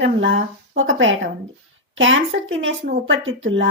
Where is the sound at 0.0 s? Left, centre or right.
Right.